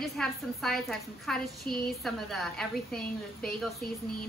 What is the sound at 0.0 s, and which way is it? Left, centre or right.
Speech, centre.